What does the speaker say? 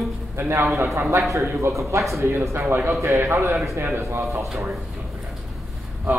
And now, you know, trying to lecture you about complexity, and it's kind of like, okay, how do they understand this? Well, I'll tell stories. Okay.